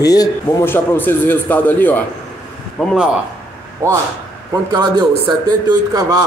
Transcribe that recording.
Vou mostrar pra vocês o resultado ali, ó. Vamos lá, ó. Ó, quanto que ela deu? 78 cavalos.